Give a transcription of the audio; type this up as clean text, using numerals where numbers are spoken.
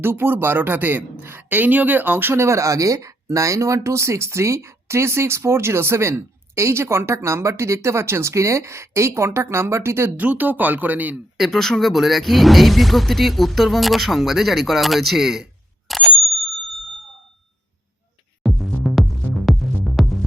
দুপুর 12টাতে। এই নিয়োগে অংশ নেবার আগে 9126336407 এই যে কন্ট্যাক্ট নাম্বারটি দেখতে পাচ্ছেন স্ক্রিনে, এই কন্ট্যাক্ট নাম্বারটিতে দ্রুত কল করে নিন। এ প্রসঙ্গে বলে রাখি, এই বিজ্ঞপ্তিটি উত্তরবঙ্গ সংবাদে জারি করা হয়েছে।